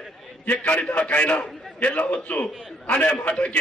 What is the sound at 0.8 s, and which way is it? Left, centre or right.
A man's voice, left.